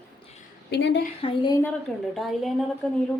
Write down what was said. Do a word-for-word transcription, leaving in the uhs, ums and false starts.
പിന്നെ എന്റെ ഐലൈനറൊക്കെ ഉണ്ട് കേട്ടോ. ഐലൈനറൊക്കെ നീലു.